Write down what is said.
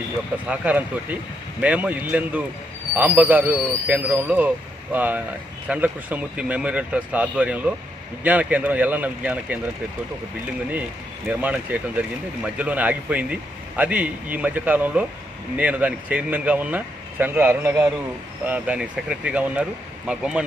యొక్క సహకారంతో మేము ఇల్లెందు ఆంబజారు కేంద్రంలో చంద్రకృష్ణమూర్తి మెమోరియల్ ట్రస్ట్ ఆధ్వర్యంలో విజ్ఞాన కేంద్రం, ఎల్లన్న విజ్ఞాన కేంద్రం పేరుతోటి ఒక బిల్డింగ్ని నిర్మాణం చేయడం జరిగింది. అది మధ్యలోనే ఆగిపోయింది. అది ఈ మధ్యకాలంలో నేను దానికి చైర్మన్గా ఉన్నా, చంద్ర అరుణ గారు దాని సెక్రటరీగా ఉన్నారు. మా గుమ్మ.